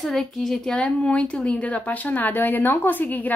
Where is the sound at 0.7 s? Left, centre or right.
Centre.